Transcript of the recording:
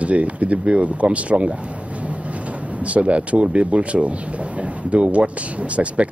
The PDP will become stronger so that we will be able to do what is expected.